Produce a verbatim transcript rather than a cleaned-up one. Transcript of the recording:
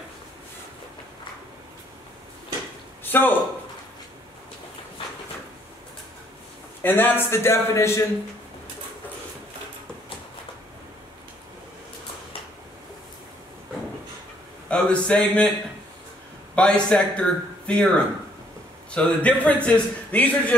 So, and that's the definition of the segment bisector theorem. So the difference is, these are just